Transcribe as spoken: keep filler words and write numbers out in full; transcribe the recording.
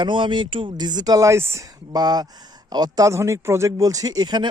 কেন আমি একটু ডিজিটালাইজ বা অত্যাধুনিক প্রজেক্ট বলছি? এখানে।